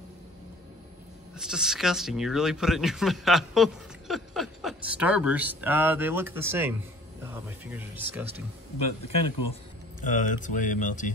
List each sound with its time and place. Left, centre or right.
1.3 s speech: centre
10.0 s speech: left